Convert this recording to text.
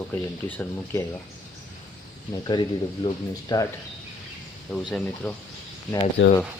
છોકરીઓને ટ્યુશન મૂકી આવ્યા. મેં કરી દીધું બ્લોગની સ્ટાર્ટ. એવું છે મિત્રો. ને આજ.